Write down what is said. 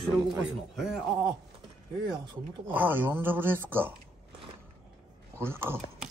後ろ動かすの。へえ、ああ、ええ、そんなとこ。ああ、4WS か。これか。